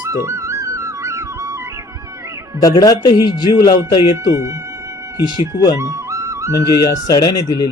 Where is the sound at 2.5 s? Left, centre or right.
Left.